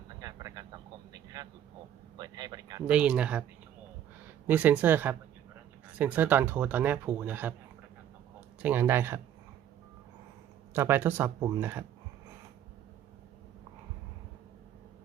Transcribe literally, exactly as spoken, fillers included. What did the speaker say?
ำนักงานประกันสังคม หนึ่งห้าศูนย์หก เปิดให้บริการ ได้ยินนะครับ นี่เซ็นเซอร์ครับ เซ็นเซอร์ตอนโทรตอนแนบหูนะครับ ใช้งานได้ครับ ต่อไปทดสอบปุ่มนะครับ